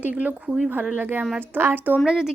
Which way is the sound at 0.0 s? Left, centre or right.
Right.